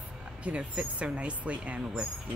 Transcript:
you know, fit so nicely in with the